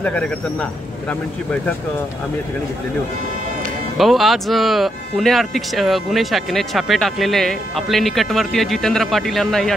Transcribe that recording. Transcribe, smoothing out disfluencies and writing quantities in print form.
कार्यकर्त्यांना ग्रामीणची बैठक आम्ही या ठिकाणी घेतलेली होती. भाऊ, आज पुणे आर्थिक गुन्हे शाखेने छापे टाकलेले आहे. आपले निकटवर्तीय जितेंद्र पाटील यांनाही.